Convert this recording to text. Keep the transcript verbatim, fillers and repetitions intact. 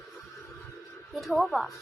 YouTube เหรอ?